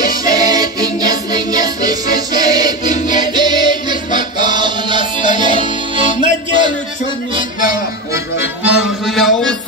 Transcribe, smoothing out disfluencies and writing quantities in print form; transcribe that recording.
Эй, ты не слышишь, эй, ты не видишь бокал на столе. Надену черную шляпу, размажу я усы.